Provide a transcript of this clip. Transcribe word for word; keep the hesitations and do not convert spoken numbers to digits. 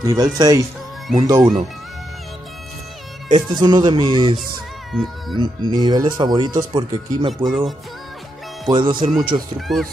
Nivel seis, mundo uno. Este es uno de mis niveles favoritos porque aquí me puedo, puedo hacer muchos trucos.